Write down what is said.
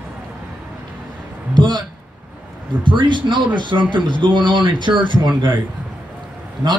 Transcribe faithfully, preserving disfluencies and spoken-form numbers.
But the priest noticed something was going on in church one day. Not